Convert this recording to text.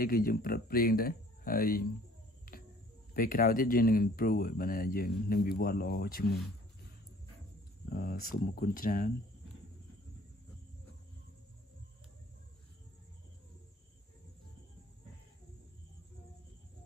គឺយើងប្រឹងប្រែងដែរហើយពេលក្រោយទៀតយើងនឹង improve ហើយបើយើងនឹងវិវត្តល្អជាងមុន។សូមអរគុណច្រើន។